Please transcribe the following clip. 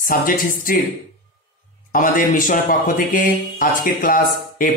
Subject হিস্ট্রির আমাদের মিশনের পক্ষ থেকে আজকের ক্লাস এ।